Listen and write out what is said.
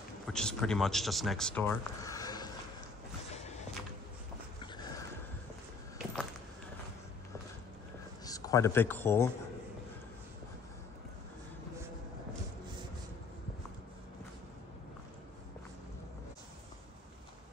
Which is pretty much just next door. It's quite a big hall.